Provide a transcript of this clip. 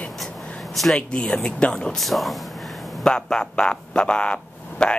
It's like the McDonald's song. Ba ba ba ba ba ba.